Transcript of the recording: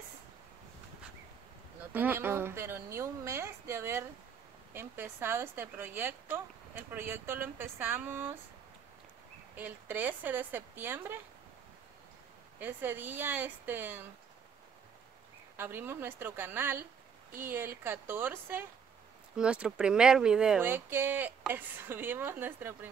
No tenemos pero ni un mes de haber empezado este proyecto. El proyecto lo empezamos el 13 de septiembre. Ese día abrimos nuestro canal y el 14 nuestro primer video fue que subimos nuestro primer